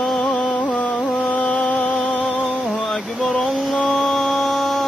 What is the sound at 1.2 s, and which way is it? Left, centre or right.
Music, centre.